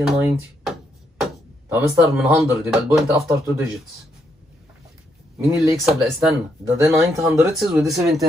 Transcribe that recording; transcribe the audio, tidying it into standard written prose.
90. طب مستر من 100 يبقى ال point after 2 digits. مين اللي يكسب؟ لا استنى، ده 90 hundredths ودي 70.